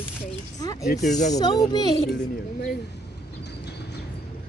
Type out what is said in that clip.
That is so big. Building here.